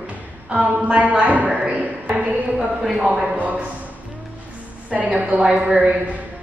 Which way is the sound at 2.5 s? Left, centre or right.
Centre.